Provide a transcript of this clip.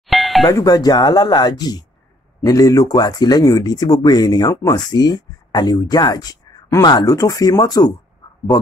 Gbajúgbajà alálàájì nílé lóko àti lẹ́yìn odi tí gbogbo ènìyàn mọ̀ sí Aliu Jaj mà ló tún fi mọ́tò.